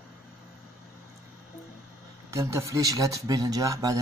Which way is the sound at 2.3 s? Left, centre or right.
Centre.